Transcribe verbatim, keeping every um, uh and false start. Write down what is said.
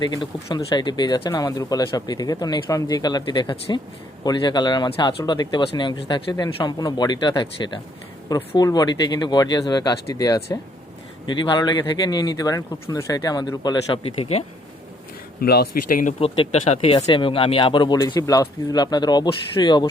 কিন্তু খুব সুন্দর শাড়িটি পেয়ে যাচ্ছেন আমাদের রূপালয় শপটি থেকে। তো নেক্সট আমি যে কালারটি দেখাচ্ছি, কলিজা কালারের মাঝে আঁচলটা দেখতে পাচ্ছেন এই অংশে থাকছে, দেন সম্পূর্ণ বডিটা থাকছে। এটা পুরো ফুল বডিতে কিন্তু গর্জিয়াসভাবে কাজটি দেওয়া আছে। যদি ভালো লেগে থাকে নিয়ে নিতে পারেন খুব সুন্দর শাড়িটি আমাদের রূপালয় শপটি থেকে। ব্লাউজ পিসটা কিন্তু প্রত্যেকটা সাথেই আছে এবং আমি আবারও বলে দিচ্ছি, ব্লাউজ পিসগুলো আপনাদের অবশ্যই অবশ্যই।